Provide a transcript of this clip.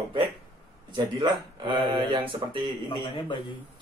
Robek, jadilah yang seperti ini. Makanya baju.